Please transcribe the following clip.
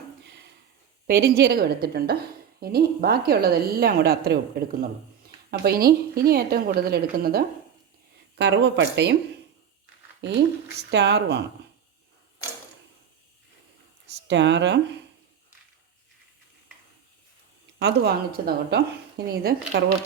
പെരിഞ്ജീരകം എടുത്തിട്ടുണ്ട്. ഇനി ബാക്കിയുള്ളതെല്ലാം കൂടെ അത്രേ എടുക്കുന്നുള്ളൂ. അപ്പോൾ ഇനി ഏറ്റവും കൂടുതൽ എടുക്കുന്നത് കറുവപ്പട്ടയും ഈ സ്റ്റാറുമാണ്. സ്റ്റാറ് അത് വാങ്ങിച്ചതാണ് കേട്ടോ. ഇനി ഇത് കറുവ.